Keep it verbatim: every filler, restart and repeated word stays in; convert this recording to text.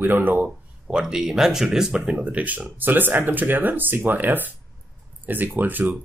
We don't know what the magnitude is, but we know the direction. So let's add them together. Sigma F is equal to